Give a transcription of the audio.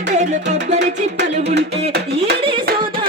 పేర్లు కొబ్బరి చిప్పలు ఉంటే ఈడి సూదా.